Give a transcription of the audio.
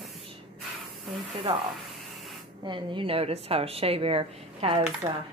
Paint it off. And you notice how Shea Bear has